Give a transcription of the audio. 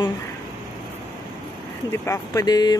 Hindi pa ako pwede.